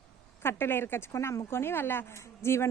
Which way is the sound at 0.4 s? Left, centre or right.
Left.